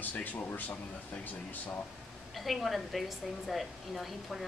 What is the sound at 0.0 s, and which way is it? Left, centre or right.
Speech, left.